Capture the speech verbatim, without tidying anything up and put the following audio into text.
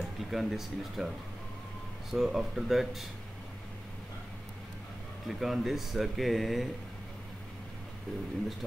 Click on this install. So after that, click on this, okay, in the start.